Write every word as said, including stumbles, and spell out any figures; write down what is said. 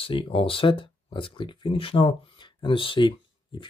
See, all set. Let's click finish now, and you see if